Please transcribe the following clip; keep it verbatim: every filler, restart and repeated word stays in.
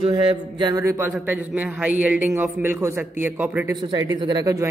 जो है जानवर भी पाल सकता है जिसमें high yielding of milk हो सकती है, कोऑपरेटिव सोसाइटीज वगैरह का ज्वाइन।